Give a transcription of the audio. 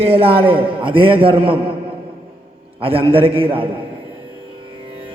తేలాలే, అదే ధర్మం. అది అందరికీ రాదు.